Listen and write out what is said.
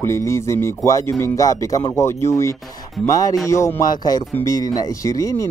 Kulilizi mikwaju mingapi? Kama ulikuwa hujui, Marioo mwaka 2020.